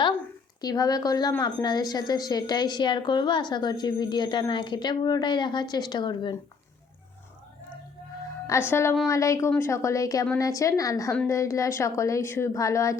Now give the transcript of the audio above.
কিভাবে করলাম আপনাদের সাথে সেটাই শেয়ার করব। আশা করছি ভিডিওটা না কেটে পুরোটাই দেখার চেষ্টা করবেন। আসসালামু আলাইকুম, সকলেই কেমন আছেন? আলহামদুলিল্লাহ সকলেই ভালো আছেন।